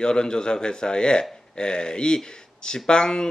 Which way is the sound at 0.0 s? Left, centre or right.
Left.